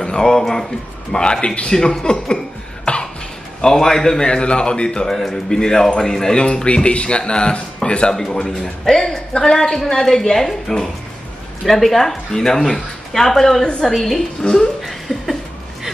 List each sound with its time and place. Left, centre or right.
0.0 s a man's voice: centre
1.8 s a man's voice: centre
2.8 s cough: left
3.6 s a man's voice: centre
6.3 s a man's voice: left
8.1 s a man's voice: centre
14.4 s a man's voice: centre
14.8 s laughter: centre